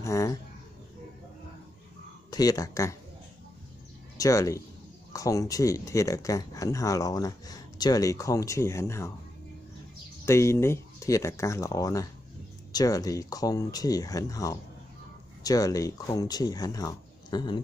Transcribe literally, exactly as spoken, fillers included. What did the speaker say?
ថាធាតុអាកាស 这里空气ធាតុអាកាស很好ល្អណាស់ 这里空气很好ទីនេះធាតុអាកាសល្អណាស់ 这里空气很好这里空气很好ណា។